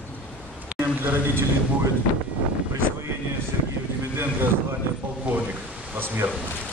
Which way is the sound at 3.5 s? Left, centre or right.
Right.